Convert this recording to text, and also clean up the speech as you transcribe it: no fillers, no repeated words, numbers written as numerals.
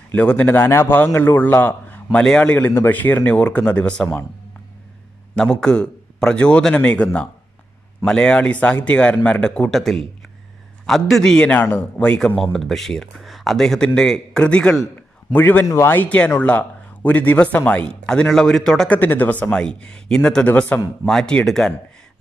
ലോകത്തിന്റെ നാനാഭാഗങ്ങളിലുമുള്ള മലയാളികൾ ഇന്ന് ബഷീറിനെ ഓർക്കുന്ന ദിവസമാണ്. നമുക്ക് പ്രചോദനമേകുന്ന മലയാളി സാഹിത്യകാരന്മാരുടെ കൂട്ടത്തിൽ അദ്വിതീയനാണ് വൈക്കം മുഹമ്മദ് ബഷീർ. അദ്ദേഹത്തിന്റെ കൃതികൾ മുഴുവൻ വായിക്കാനുള്ള ഒരു ദിവസമായി, അതിനുള്ള ഒരു തുടക്കത്തിന്റെ ദിവസമായി ഇന്നത്തെ ദിവസം മാറ്റിയെടുക്കാൻ.